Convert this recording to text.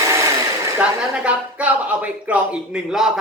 จากนั้นนะครับก็เอาไปกรองอีกหนึ่งรอบ